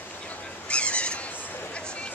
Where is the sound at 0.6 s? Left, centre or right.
Left.